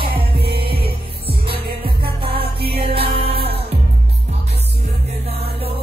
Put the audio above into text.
සුරංගන කතා කියලා අප සුරංගනා.